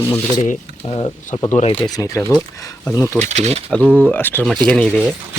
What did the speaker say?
ಮುಂದ್ಗಡೆ ಸ್ವಲ್ಪ ದೂರ ಇದೆ ಸ್ನೇಹಿತರೆ, ಅದನ್ನು ತೋರಿಸ್ತೀನಿ. ಅದು ಅಷ್ಟರ ಮಟ್ಟಿಗೆ ಇದೆ.